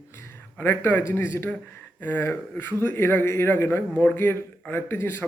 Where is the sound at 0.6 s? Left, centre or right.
Left.